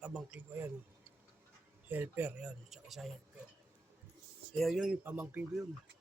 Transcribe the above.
Pamangkin ko yan. Helper, yan. Tsaka isa helper. Kaya yun, yung pamangkin ko yun.